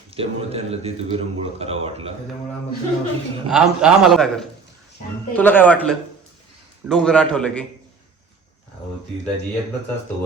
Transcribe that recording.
त्यामुळे त्यांना तिथं विरंगुळ करावं वाटलं. त्याच्यामुळे आम्हाला ते नाव सुचलं. आम्हाला काय कर, तुला काय वाटलं डोंगर आठवलं की? अहो, ती दाजी एकदाच असतो.